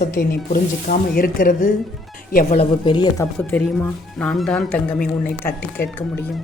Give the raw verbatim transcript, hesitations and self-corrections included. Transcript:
நீ புரிஞ்சிக்காம இருக்கிறது எவ்வளவு பெரிய தப்பு தெரியுமா? நான் தான் தங்கமே உன்னை தட்டி கேட்க முடியும்.